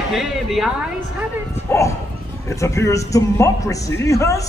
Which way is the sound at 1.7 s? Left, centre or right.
Centre.